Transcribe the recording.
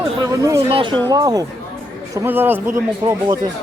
Привернули нашу увагу, що ми зараз будемо пробувати.